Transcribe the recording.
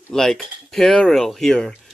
like parallel here.